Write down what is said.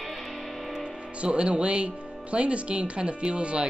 So in a way, playing this game kind of feels like